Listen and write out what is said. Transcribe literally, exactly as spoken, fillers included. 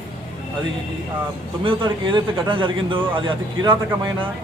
అది ఆ తొమ్మిదో తారీఖు ఏదైతే ఘటన జరిగిందో అది అతి కిరాతకమైన.